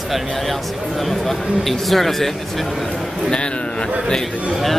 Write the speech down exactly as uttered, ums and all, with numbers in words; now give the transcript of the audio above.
Missfärgningar i ansiktet eller något, va? Inte som jag kan se. Nej, nej, nej, nej, nej, ingenting.